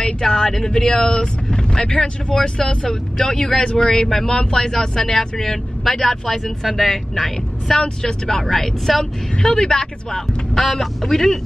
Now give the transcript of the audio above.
My dad in the videos. My parents are divorced though, so don't you guys worry. My mom flies out Sunday afternoon. My dad flies in Sunday night. Sounds just about right. So he'll be back as well. We didn't